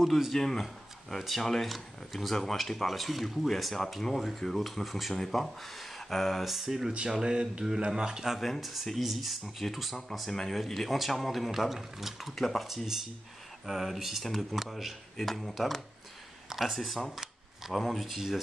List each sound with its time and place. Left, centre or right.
0.0 s speech: centre
7.2 s a sound: centre
7.8 s speech: centre
8.4 s speech: centre
10.3 s speech: centre
16.4 s a sound: centre
16.7 s speech: centre